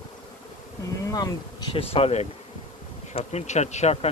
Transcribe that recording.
N-am ce să aleg. Și atunci cea care